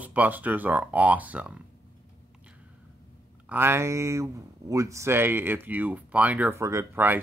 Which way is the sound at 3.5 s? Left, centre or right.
Centre.